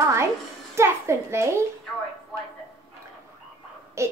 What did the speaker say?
Definitely.